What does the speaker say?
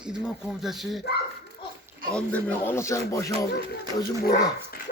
İdman Komitəsi, adını demirəm, Allah sənin başına özün burada.